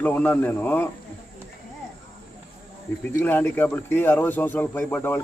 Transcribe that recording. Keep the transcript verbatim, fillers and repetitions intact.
ఉన్నాను నేను. ఈ ఫిజికల్ హ్యాండిక్యాప్డ్కి అరవై సంవత్సరాలు పైబడ్డ వాళ్ళకి.